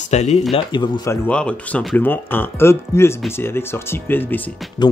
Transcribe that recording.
Installer, là, il va vous falloir tout simplement un hub USB-C avec sortie USB-C. Donc